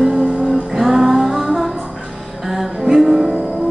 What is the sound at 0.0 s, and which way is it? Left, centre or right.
Music, centre.